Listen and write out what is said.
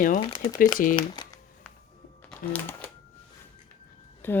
햇볕이. 예.